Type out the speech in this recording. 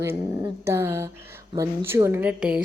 ఎంత మంచిగా ఉండే టేస్ట్.